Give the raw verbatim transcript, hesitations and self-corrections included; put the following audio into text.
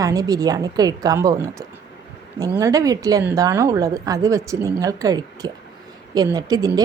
ഞാൻ ബിരിയാണി കഴിക്കാൻ പോകുന്നത്. നിങ്ങളുടെ വീട്ടിൽ എന്താണോ ഉള്ളത് അത് വെച്ച് നിങ്ങൾ കഴിക്കുക. എന്നിട്ട് ഇതിന്റെ.